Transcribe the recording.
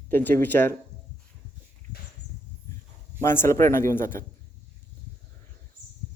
त्यांचे विचार माणसाला प्रेरणा देऊन जातात.